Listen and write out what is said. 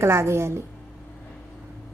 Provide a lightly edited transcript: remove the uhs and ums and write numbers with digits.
లాగేయాలి.